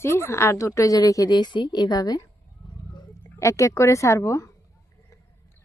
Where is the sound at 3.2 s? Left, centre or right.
Left.